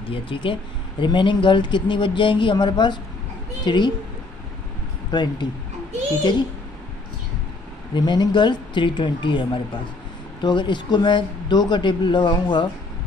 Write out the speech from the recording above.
दिया, ठीक है। रिमेनिंग गर्ल्स कितनी बच जाएंगी हमारे पास? 320, ठीक है जी। रिमेनिंग गर्ल्स 320 है हमारे पास। तो अगर इसको मैं 2 का टेबल लगाऊंगा।